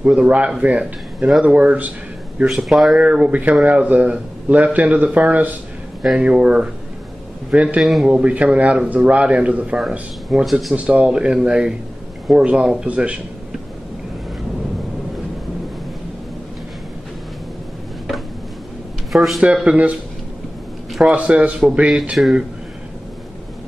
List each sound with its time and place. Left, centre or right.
0.0 s speech: centre
2.4 s speech: centre
3.0 s a man's voice: centre
7.8 s speech: centre
9.8 s speech: centre
10.7 s speech: centre
19.1 s speech: centre
19.4 s speech: centre
21.1 s speech: centre